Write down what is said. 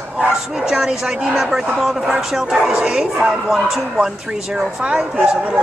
Oh, Sweet Johnny's ID number at the Baldwin Park Shelter is A5121305. He's a little